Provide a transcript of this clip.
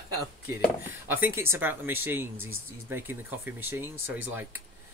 I'm kidding. I think it's about the machines. He's making the coffee machines, so he's like.